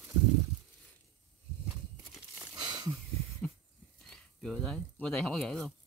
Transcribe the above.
Cười đấy, bên đây không có rễ luôn.